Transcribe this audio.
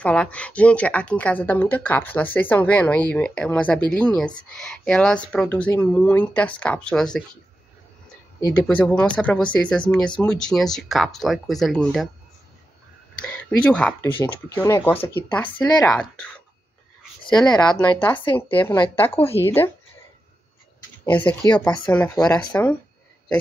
Falar. Gente, aqui em casa dá muita cápsula. Vocês estão vendo aí umas abelhinhas? Elas produzem muitas cápsulas aqui. E depois eu vou mostrar pra vocês as minhas mudinhas de cápsula. Olha que coisa linda. Vídeo rápido, gente, porque o negócio aqui tá acelerado. Acelerado, nós tá sem tempo, nós tá corrida. Essa aqui, ó, passando a floração. Já